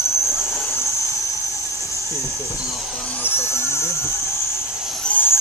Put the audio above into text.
40 800 50.